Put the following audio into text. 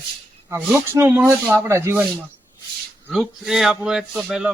આ વૃક્ષનું મહત્વ આપણા જીવનમાં. વૃક્ષ એ આપણો એક તો પહેલો.